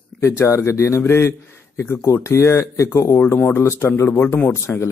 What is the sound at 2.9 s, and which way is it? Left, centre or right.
Speech, left.